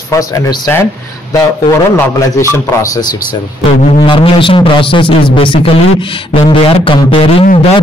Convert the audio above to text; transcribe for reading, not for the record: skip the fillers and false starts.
First understand the overall normalization process itself. The normalization process is basically when they are comparing the